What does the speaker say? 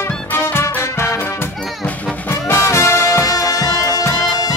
(no speech)